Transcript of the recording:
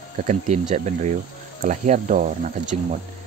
Ka kyntien jaitbynriew ka la hiar dor na ka jingmut.